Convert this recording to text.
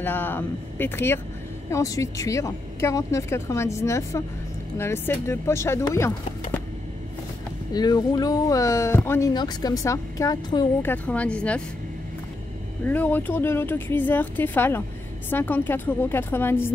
La pétrir et ensuite cuire, 49,99 €. On a le set de poche à douille, le rouleau en inox comme ça, 4,99 €. Le retour de l'autocuiseur Tefal, 54,99 €.